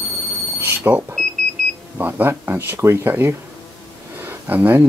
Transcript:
Stop like that and squeak at you. And then